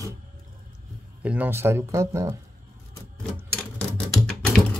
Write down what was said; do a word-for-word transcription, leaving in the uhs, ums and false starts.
Ele não sai do canto, né?